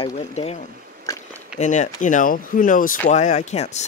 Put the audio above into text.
I went down. And it, you know, who knows why, I can't.